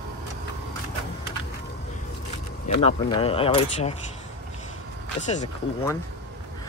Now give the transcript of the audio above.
Yeah, nothing there. I already checked. This is a cool one.